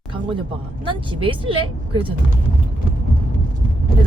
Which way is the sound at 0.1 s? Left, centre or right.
Centre.